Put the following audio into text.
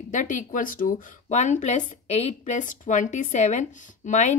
That equals to 1 plus 8 plus 27 minus.